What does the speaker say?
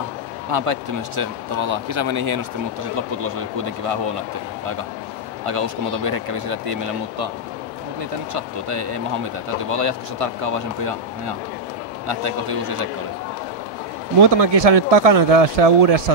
Vähän pettymys, se tavallaan kisa meni hienosti, mutta sitten lopputulos oli kuitenkin vähän huono, että aika uskomaton virhe kävi sillä tiimille, mutta niitä nyt sattuu, että ei maha mitään. Täytyy vaan olla jatkossa tarkkaavaisempi ja lähteä kohti uusia seikkailuja. Muutama kisa nyt takana tässä uudessa.